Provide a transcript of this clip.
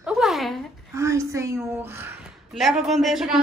Ué. Ai, senhor. Leva a bandeja com